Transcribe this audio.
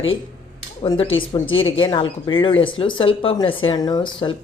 1 tea spoon ಜೀರಿಗೆ, 4 ಬೆಳ್ಳುಳ್ಳಿ ಹೆಸಲು, ಸ್ವಲ್ಪ ಹುಣಸೆಹಣ್ಣು, ಸ್ವಲ್ಪ.